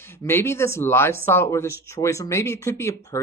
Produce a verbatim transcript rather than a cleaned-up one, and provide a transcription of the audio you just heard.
Maybe this lifestyle or this choice, or maybe it could be a person.